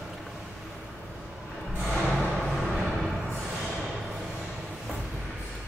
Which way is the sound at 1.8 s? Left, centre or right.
Centre.